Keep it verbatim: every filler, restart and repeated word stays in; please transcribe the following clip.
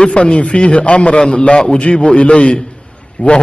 यकल्लिफनी फीहि Amaran La उजीबु इलैहि।